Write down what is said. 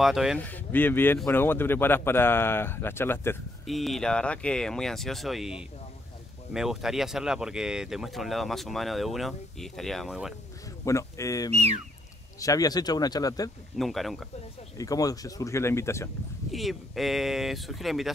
Va todo bien? Bien, bien. Bueno, ¿cómo te preparas para las charlas TED? Y la verdad que muy ansioso y me gustaría hacerla porque demuestra un lado más humano de uno y estaría muy bueno. Bueno, ¿ya habías hecho alguna charla TED? Nunca, nunca. ¿Y cómo surgió la invitación? Y surgió la invitación.